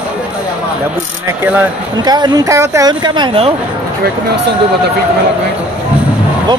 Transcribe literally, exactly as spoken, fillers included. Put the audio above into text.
E a buzina é aquela... Não cai, não caiu até hoje, não cai mais não. A gente vai comer uma sanduba, tá afim de comer logo antes. Vamos.